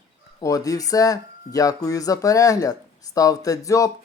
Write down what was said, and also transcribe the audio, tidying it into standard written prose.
От і все. Дякую за перегляд. Ставте дзьоб.